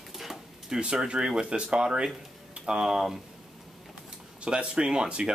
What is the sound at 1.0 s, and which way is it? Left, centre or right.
Speech, centre.